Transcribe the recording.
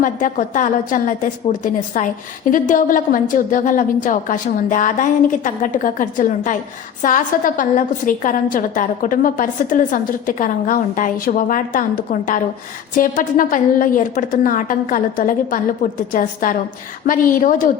మధ్య కొత్త ఆలోచనలు అయితే స్ఫూర్తినిస్తాయి. నిరుద్యోగులకు మంచి ఉద్యోగం లభించే అవకాశం ఉంది. ఆదాయానికి తగ్గట్టుగా ఖర్చులుంటాయి. శాశ్వత పనులకు శ్రీకారం చుడతారు. కుటుంబ పరిస్థితులు సంతృప్తికరంగా ఉంటాయి. శుభవార్త అందుకుంటారు. చేపట్టిన పనుల్లో ఏర్పడుతున్న ఆటంకాలు తొలగి పనులు పూర్తి చేస్తారు. మరి ఈ రోజు